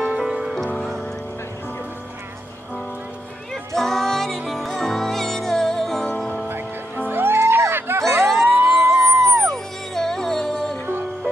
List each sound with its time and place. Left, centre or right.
0.0 s music: centre
3.7 s music: centre
6.0 s music: centre
7.1 s music: right
8.0 s a sound: right
8.5 s music: right
9.4 s music: centre